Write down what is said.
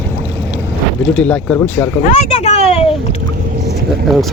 ভিডিওটি লাইক করবেন, শেয়ার করবেন এবং।